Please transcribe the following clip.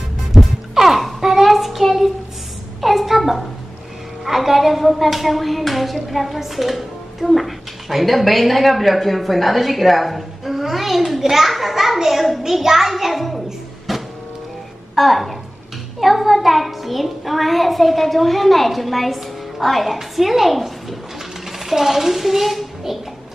É, parece que ele está bom. Agora eu vou passar um remédio pra você tomar. Ainda bem, né, Gabriel, que não foi nada de grave. Uhum, graças a Deus. Obrigado, Jesus. Olha, eu vou dar aqui uma receita de um remédio, mas olha, silêncio. Sempre... Eita.